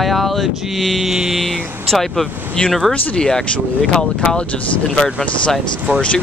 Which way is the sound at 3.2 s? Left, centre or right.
Centre.